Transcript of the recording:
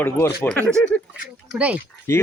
घोरपड. कुठे?